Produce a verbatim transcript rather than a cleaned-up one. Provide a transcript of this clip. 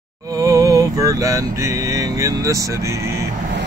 Overlanding in the city.